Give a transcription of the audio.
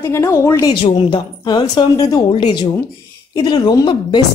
பார்த்தீங்கன்னா voltage home தான். ஏர்ல்ஸ் ஹோம்ன்றது voltage home. இதில் ரொம்ப பெஸ்ட்.